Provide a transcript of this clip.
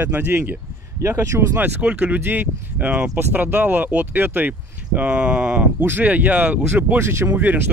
На деньги. Я хочу узнать, сколько людей пострадало от этой. Я уже больше чем уверен, что